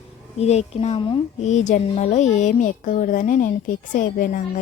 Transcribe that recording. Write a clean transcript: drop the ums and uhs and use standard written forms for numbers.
ఇది ఎక్కినాము. ఈ జన్మలో ఏమి ఎక్కకూడదని నేను ఫిక్స్ అయిపోయినాక.